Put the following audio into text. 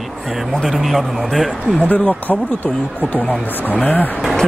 モデルになるので、モデルが被るということなんですかね。